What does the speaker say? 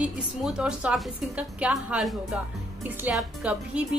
Smooth और soft skin का क्या हाल होगा। इसलिए आप कभी भी